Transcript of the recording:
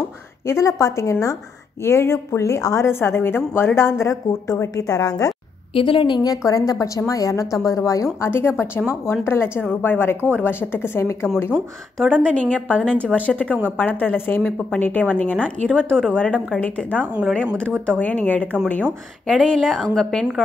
இதில் பார்த்தீங்கன்னா 7.6% வருடாந்திர கூட்டு வட்டி தராங்க. இதில் நீங்கள் குறைந்தபட்சமாக 250 ரூபாயும் அதிகபட்சமாக 1.5 லட்சம் ரூபாய் வரைக்கும் ஒரு வருஷத்துக்கு சேமிக்க முடியும். தொடர்ந்து நீங்கள் 15 வருஷத்துக்கு உங்கள் பணத்தை இதில் சேமிப்பு பண்ணிகிட்டே வந்தீங்கன்னா 21 வருடம் கழித்து தான் உங்களுடைய முதிர்வு தொகையை நீங்கள் எடுக்க முடியும். இடையில உங்கள் பெண்